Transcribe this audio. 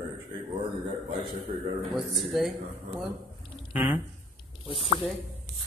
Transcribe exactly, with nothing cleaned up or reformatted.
Skateboard, you got bicycle, you got everything What's you need. today? Uh-huh. One? Hmm? What's today?